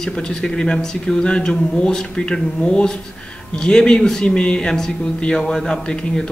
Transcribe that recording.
से 25 के करीब MCQs हैं जो most repeated most, ये भी उसी में MCQs दिया हुआ है, आप देखेंगे तो।